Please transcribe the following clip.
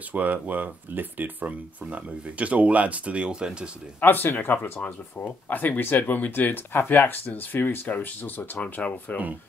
Were lifted from that movie. Just all adds to the authenticity. I've seen it a couple of times before. I think we said when we did Happy Accidents a few weeks ago, which is also a time travel film,